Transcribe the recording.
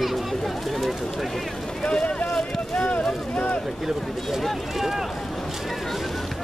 Déjame descansar. No, tranquilo porque te queda lejos.